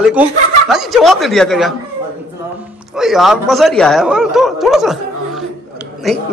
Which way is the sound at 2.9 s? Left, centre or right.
Centre.